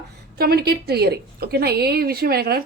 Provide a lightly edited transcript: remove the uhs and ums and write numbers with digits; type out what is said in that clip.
Communicate clearly, ఓకేనా? ఏ విషయం వెనక.